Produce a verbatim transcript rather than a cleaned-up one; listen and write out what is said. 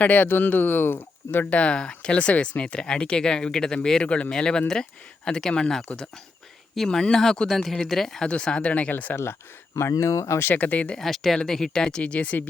ಕಡೆ ಅದೊಂದು ದೊಡ್ಡ ಕೆಲಸವೇ ಸ್ನೇಹಿತರೆ. ಅಡಿಕೆ ಗಿಡದ ಬೇರುಗಳು ಮೇಲೆ ಬಂದರೆ ಅದಕ್ಕೆ ಮಣ್ಣು ಹಾಕೋದು. ಈ ಮಣ್ಣು ಹಾಕುವುದಂತ ಹೇಳಿದರೆ ಅದು ಸಾಧಾರಣ ಕೆಲಸ ಅಲ್ಲ. ಮಣ್ಣು ಅವಶ್ಯಕತೆ ಇದೆ. ಅಷ್ಟೇ ಅಲ್ಲದೆ ಹಿಟಾಚಿ, J C B.